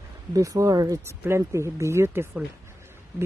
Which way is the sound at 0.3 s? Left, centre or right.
Right.